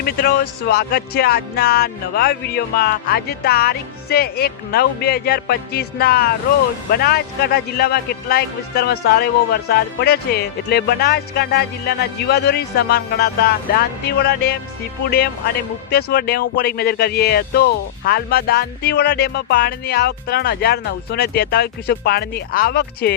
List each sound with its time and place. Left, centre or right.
0.0 s speech: left